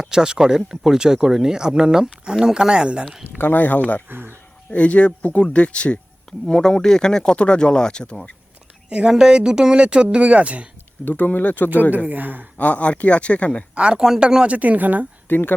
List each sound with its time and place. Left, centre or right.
0.0 s speech: centre
3.3 s speech: left
4.1 s speech: right
4.7 s speech: left
6.5 s speech: centre
8.9 s speech: centre
11.0 s speech: left
11.9 s speech: right
12.5 s speech: left
13.7 s speech: right
14.4 s speech: right
15.3 s speech: left